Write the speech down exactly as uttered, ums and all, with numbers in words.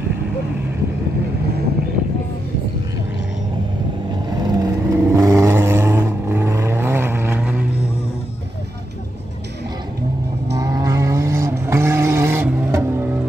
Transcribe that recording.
(no speech)